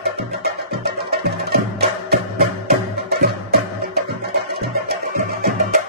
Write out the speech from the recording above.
(no speech)